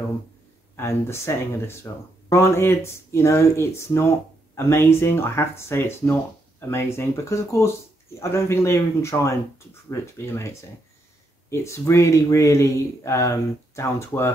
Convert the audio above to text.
And the setting of this film. Granted, you know, it's not amazing. I have to say it's not amazing because, of course, I don't think they're even trying for it to be amazing. It's really, really down to earth.